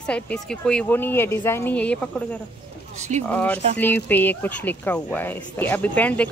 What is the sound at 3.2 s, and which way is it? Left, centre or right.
Speech, centre.